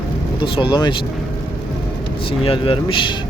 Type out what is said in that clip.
Bu da sollama için sinyal vermiş.